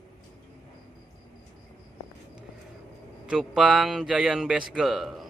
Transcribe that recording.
Cupang Giant Best Girl.